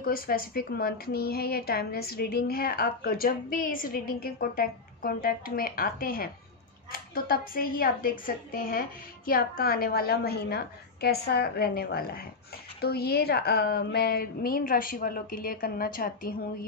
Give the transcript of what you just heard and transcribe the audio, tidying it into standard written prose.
कोई specific month नहीं है, ये टाइमलेस रीडिंग है। आप जब भी इस रीडिंग के कॉन्टैक्ट में आते हैं तो तब से ही आप देख सकते हैं कि आपका आने वाला महीना कैसा रहने वाला है। तो ये मैं मीन राशि वालों के लिए करना चाहती हूँ।